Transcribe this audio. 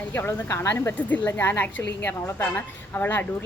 എനിക്ക് അവളൊന്നും കാണാനും പറ്റത്തില്ല. ഞാൻ ആക്ച്വലി ഇങ്ങനെ എറണാകുളത്താണ്, അവൾ അടൂരിൽ.